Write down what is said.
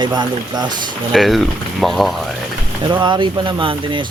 500 plus. Ganun. Oh my. Pero ari pa naman, tinest.